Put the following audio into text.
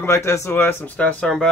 Welcome back to SOS. I'm Staff Sergeant.